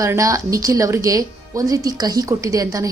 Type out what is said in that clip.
ಕಾರಣ ನಿಖಿಲ್ ಅವರಿಗೆ ಒಂದ್ ರೀತಿ ಕಹಿ ಕೊಟ್ಟಿದೆ ಅಂತಾನೆ.